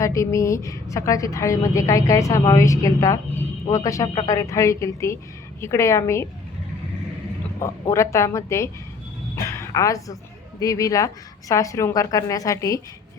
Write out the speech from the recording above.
साठी मी सकाळच्या थाळीमध्ये काय काय समावेश केलता व कशा प्रकारे थाळी केलती. इकडे आम्ही व्रतामध्ये आज देवीला साजशृंगार करण्यासाठी.